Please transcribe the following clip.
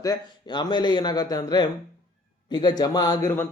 ಆಮೇಲೆ ಏನಾಗತ್ತೆ ಅಂದ್ರೆ, ಈಗ ಜಮಾ ಆಗಿರುವಂತ.